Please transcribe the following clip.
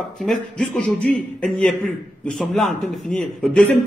trimestre. Jusqu'aujourd'hui, elle n'y est plus. Nous sommes là en train de finir le deuxième.